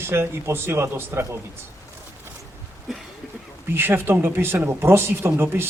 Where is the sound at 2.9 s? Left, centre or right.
Centre.